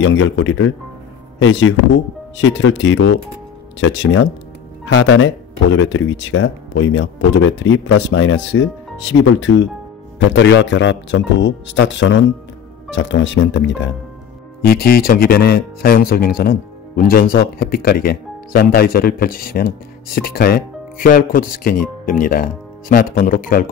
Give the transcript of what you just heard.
연결고리를 해지 후 시트를 뒤로 제치면 하단에 보조 배터리 위치가 보이며 보조 배터리 플러스 마이너스 12V 배터리와 결합 점프 후 스타트 전원 작동하시면 됩니다. ET 전기밴의 사용 설명서는 운전석 햇빛 가리개 sun visor를 펼치시면 스티커에 QR코드 스캔이 뜹니다. 스마트폰으로 QR코드.